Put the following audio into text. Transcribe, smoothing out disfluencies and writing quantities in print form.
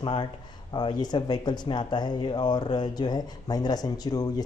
Smart, ये सब vehicles में आता है। और जो है महिंद्रा सेंचुरो, ये।